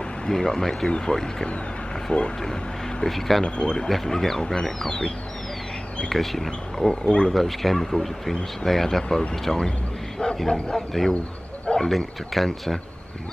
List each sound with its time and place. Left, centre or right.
0.3 s speech: centre
0.8 s speech: left
2.1 s speech: left
3.1 s speech: centre
3.4 s speech: left
3.9 s speech: centre
6.1 s speech: centre
6.8 s speech: left
7.3 s speech: centre
11.7 s a sound: left
12.3 s speech: centre